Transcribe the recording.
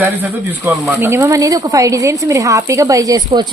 శారీస్ అయితే తీసుకోవాలన్నమాట. మినిమం అనేది ఒక ఫైవ్ డిజైన్స్ మీరు హ్యాపీగా బై చేసుకోవచ్చు.